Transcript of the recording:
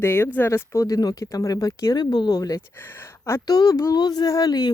От зараз поодинокі там рибаки рибу ловлять, а то було взагалі.